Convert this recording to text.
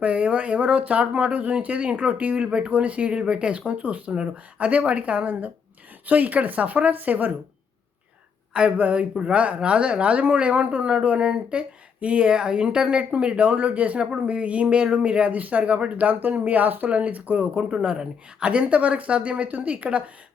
ఎవరో చాటుమాటు చూపించేది ఇంట్లో టీవీలు పెట్టుకొని సీడీలు పెట్టేసుకొని చూస్తున్నారు. అదే వాడికి ఆనందం. సో ఇక్కడ సఫరర్స్ ఎవరు? ఇప్పుడు రాజమౌళి ఏమంటున్నాడు అని అంటే, ఈ ఇంటర్నెట్ను మీరు డౌన్లోడ్ చేసినప్పుడు మీ ఈమెయిల్ మీరు అది ఇస్తారు కాబట్టి దాంతో మీ ఆస్తులన్నీ కొంటున్నారని. అది ఎంతవరకు సాధ్యమవుతుంది? ఇక్కడ.